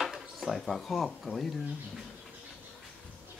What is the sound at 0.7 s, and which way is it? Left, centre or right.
Speech, centre.